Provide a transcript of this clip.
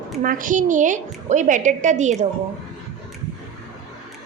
মাখিয়ে নিয়ে ওই ব্যাটারটা দিয়ে দেবো।